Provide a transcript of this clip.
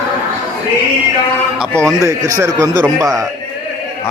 அப்போ வந்து கிருஷ்ணருக்கு வந்து ரொம்ப